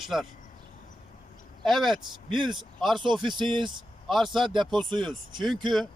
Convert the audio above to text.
Evet, biz arsa ofisiyiz, arsa deposuyuz. Çünkü